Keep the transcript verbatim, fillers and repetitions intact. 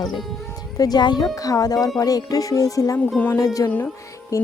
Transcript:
হবে। তো যাই হোক, খাওয়া দাওয়ার পরে একটু শুয়েছিলাম ঘুমানোর জন্য।